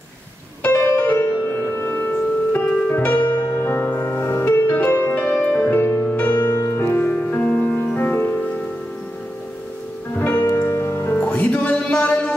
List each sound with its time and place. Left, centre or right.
0.7 s music: left
6.0 s music: left
6.5 s music: left
6.9 s music: left
10.1 s music: left
10.4 s music: left